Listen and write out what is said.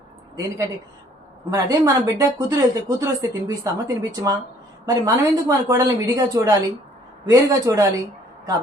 దేనికంటే మరి అదే మన బిడ్డ కూతురు వెళ్తే, కూతురు వస్తే తినిపిస్తామా, తినిపించమా? మరి మనం ఎందుకు మన కోడల్ని విడిగా చూడాలి, వేరుగా చూడాలి?